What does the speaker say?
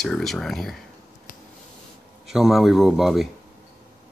Service around here. Show 'em how we roll, Bobby.